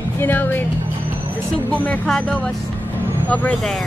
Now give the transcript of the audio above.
You know, when the Sugbo Mercado was over there.